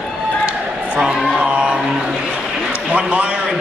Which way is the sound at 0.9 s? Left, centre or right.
Centre.